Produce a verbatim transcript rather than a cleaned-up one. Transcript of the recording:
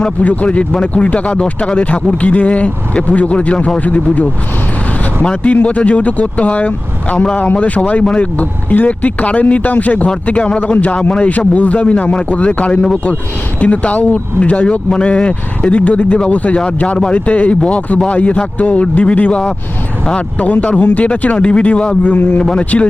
আমরা পুজো করেছি, মানে কুড়ি টাকা দশ টাকা দিয়ে ঠাকুর কিনে এ পুজো করেছিলাম, সরস্বতী পুজো। মানে তিন বছর যেহেতু করতে হয়, আমরা আমাদের সবাই মানে ইলেকট্রিক কারেন্ট নিতাম সেই ঘর থেকে। আমরা তখন যা মানে এইসব বুঝতামই না, মানে কোথা থেকে কারেন্ট নেবো, কিন্তু তাও যাই হোক মানে এদিক দিয়ে ওদিক দিয়ে ব্যবস্থা, যার যার বাড়িতে এই বক্স বা ইয়ে থাকতো, ডিভিডি বা, আর তখন তার হোম থিয়েটার ছিল না, ডিভিডি বা মানে ছিল।